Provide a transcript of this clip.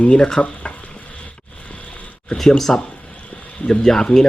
นี้นะครับ กระเทียมสับ หยาบๆอย่างนี้นะ